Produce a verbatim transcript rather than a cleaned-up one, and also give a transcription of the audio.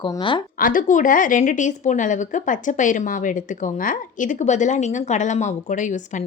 அது கூட ரெண்டு டீஸ்பூன் அளவுக்கு பச்சை பயிறு மாவு எடுத்துக்கோங்க. இதுக்கு பதிலாக நீங்கள் கடலை மாவு கூட யூஸ் பண்ணி.